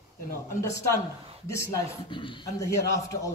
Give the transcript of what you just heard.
Understand this life and the hereafter also.